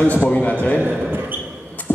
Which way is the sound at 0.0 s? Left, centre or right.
Left.